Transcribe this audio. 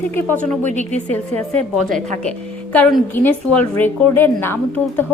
থেকে 95 ডিগ্রি সেলসিয়াসে বজায় থাকে। কারণ গিনেস ওয়ার্ল্ড রেকর্ডে নাম তুলতে।